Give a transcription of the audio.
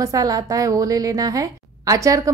मसाला आता है वो ले लेना है। अचार का।